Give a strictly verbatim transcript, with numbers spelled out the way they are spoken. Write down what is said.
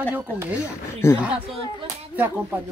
Con ella. ¿Y qué pasó después? Se acompañó.